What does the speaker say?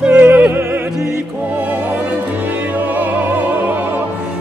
Misericordia.